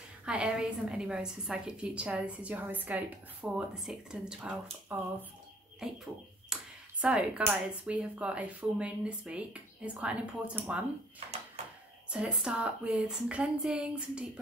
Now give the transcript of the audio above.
Hi Aries, I'm Ellie Rose for Psychic Future. This is your horoscope for the 6th to the 12th of April. So guys, we have got a full moon this week. It's quite an important one. So let's start with some cleansing, some deep